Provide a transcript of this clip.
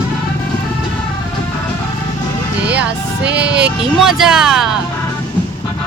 যে আসছে, কি মজা।